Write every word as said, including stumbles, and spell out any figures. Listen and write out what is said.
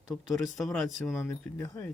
Тобто реставрації вона не підлягає.